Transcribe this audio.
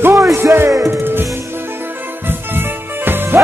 ¿Cómo dice?